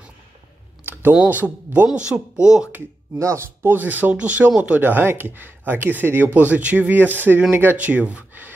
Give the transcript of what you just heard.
Então vamos supor que na posição do seu motor de arranque, aqui seria o positivo e esse seria o negativo.